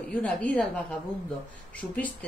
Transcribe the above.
Y una vida al vagabundo supiste.